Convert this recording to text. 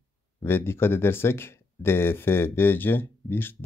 Ve dikkat edersek DFBC bir